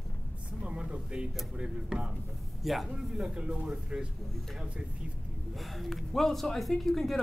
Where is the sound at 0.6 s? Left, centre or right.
Right.